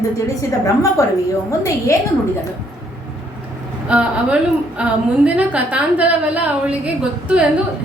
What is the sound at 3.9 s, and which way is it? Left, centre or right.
A woman's voice, centre.